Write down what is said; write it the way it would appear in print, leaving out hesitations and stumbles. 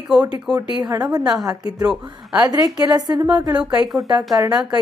ಕೋಟಿ ಕೋಟಿ ಹಣವನ್ನ ಹಾಕಿದ್ರು. ಆದ್ರೆ ಕೆಲ ಸಿನಿಮಾಗಳು ಕೈಕೊಟ್ಟ ಕಾರಣ ಕೈ